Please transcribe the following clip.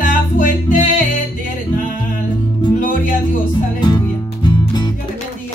La fuente eterna. Gloria a Dios, aleluya. Dios le bendiga.